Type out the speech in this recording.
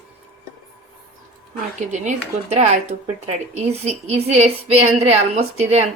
ಹಾಕಿದ್ದೀನಿ. ಕುದ್ರೆ ಆಯಿತು, ಉಪ್ಪಿಟ್ಟು ready. Easy easy recipe ಅಂದರೆ ಆಲ್ಮೋಸ್ಟ್ ಇದೆ ಅಂತ.